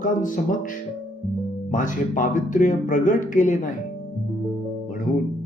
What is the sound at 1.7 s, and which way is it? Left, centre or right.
Speech, left.